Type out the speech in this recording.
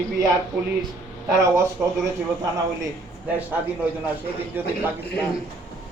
আর police তারা অস্ত্র ধরেছিল, তা না হইলে দেশ স্বাধীন হইত না। সেদিন যদি পাকিস্তান।